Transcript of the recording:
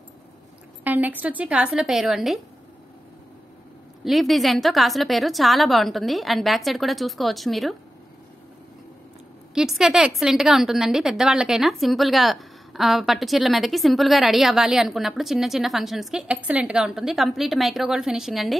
And next వచ్చి కాసుల పేరు అండి. లీఫ్ డిజైన్తో కాసుల పేరు చాలా బాగుంటుంది. And back side కూడా చూసుకోవచ్చు మీరు. కిడ్స్కి అయితే ఎక్సలెంట్గా ఉంటుందండి. పెద్దవాళ్ళకైనా సింపుల్గా పట్టు చీరల మీదకి సింపుల్గా రెడీ అవ్వాలి అనుకున్నప్పుడు చిన్న చిన్న ఫంక్షన్స్కి ఎక్సలెంట్గా ఉంటుంది. Complete micro gold finishing అండి.